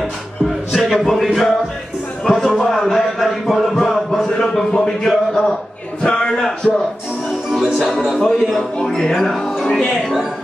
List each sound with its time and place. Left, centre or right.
0.7 s speech: centre
2.2 s a sound: centre
6.0 s a man's voice: centre
7.5 s speech: centre
8.7 s speech: centre